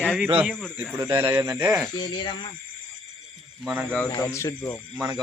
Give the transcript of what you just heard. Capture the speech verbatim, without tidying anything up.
Bro, ఇప్పుడు dialogue ఏంటంటే మన గౌతమ్ మన.